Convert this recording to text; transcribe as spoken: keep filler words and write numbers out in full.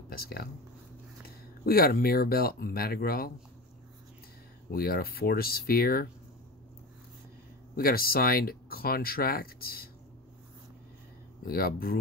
Pascal. We got a Mirabel Madrigal. We got a Fortisphere. We got a signed contract. We got Bruno.